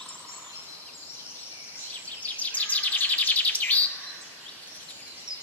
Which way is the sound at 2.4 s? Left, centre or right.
Centre.